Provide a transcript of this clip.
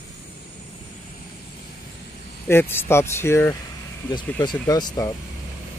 It stops here just because it does stop.